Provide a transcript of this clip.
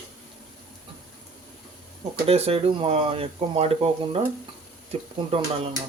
ఒకటే సైడు ఎక్కువ మాడిపోకుండా తిప్పుకుంటూ ఉండాలన్నమాట.